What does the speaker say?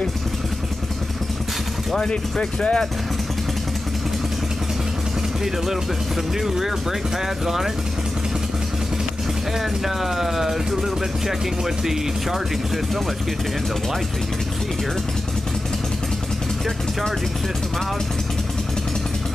So I need to fix that. Need a little bit, some new rear brake pads on it. And do a little bit of checking with the charging system. Let's get you into the light so you can see here. Check the charging system out.